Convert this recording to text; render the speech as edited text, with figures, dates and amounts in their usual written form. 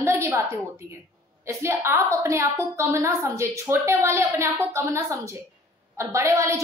अंदर की बातें होती हैं। इसलिए आप अपने आप को कम ना समझे, छोटे वाले अपने आप को कम ना समझे और बड़े वाले।